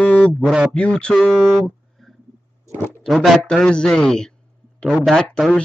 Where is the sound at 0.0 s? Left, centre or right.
Centre.